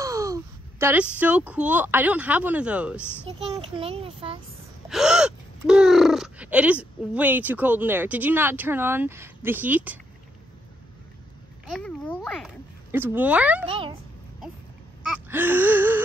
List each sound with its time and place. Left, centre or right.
0.0 s a woman's voice: centre
3.3 s a child's voice: centre
4.8 s speech: centre
11.6 s speech: centre
13.7 s gasp: centre
15.2 s gasp: centre